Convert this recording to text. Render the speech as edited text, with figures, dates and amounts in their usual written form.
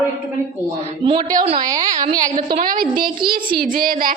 একটুখানি কমাবে। মোটেও নয়, হ্যাঁ, আমি একদম তোমাকে আমি দেখিয়েছি যে।